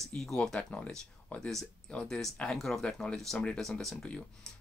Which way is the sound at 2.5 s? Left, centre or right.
Centre.